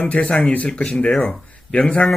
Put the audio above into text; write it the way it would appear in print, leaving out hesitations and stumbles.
대상이 있을 것인데요. 명상.